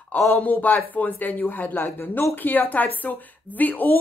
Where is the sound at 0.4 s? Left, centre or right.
Left.